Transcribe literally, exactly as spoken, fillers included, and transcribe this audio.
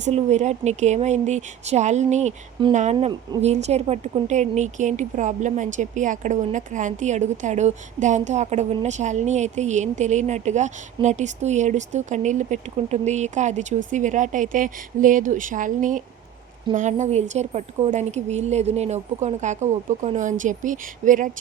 అసలు విరాట్ నీకేమైంది? శాలిని నాన్న వీల్ చైర్ పట్టుకుంటే నీకేంటి ప్రాబ్లం అని చెప్పి అక్కడ ఉన్న క్రాంతి అడుగుతాడు. దాంతో అక్కడ ఉన్న శాలిని అయితే ఏం తెలియనట్టుగా నటిస్తూ ఏడుస్తూ కన్నీళ్లు పెట్టుకుంటుంది. ఇక అది చూసి విరాట్ అయితే లేదు శాలిని నాన్న వీల్ చైర్ పట్టుకోవడానికి వీల్లేదు, నేను ఒప్పుకోను కాక ఒప్పుకోను అని చెప్పి విరాట్.